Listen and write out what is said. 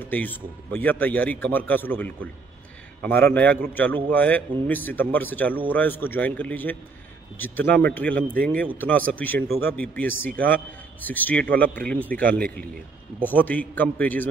23 को। भैया तैयारी कमर कस लो बिल्कुल। हमारा नया ग्रुप चालू हुआ है, 19 सितंबर से चालू हो रहा है, इसको ज्वाइन कर लीजिए। जितना मटेरियल हम देंगे उतना सफिशिएंट होगा बीपीएससी का 68 वाला प्रीलिम्स निकालने के लिए। बहुत ही कम पेजेस।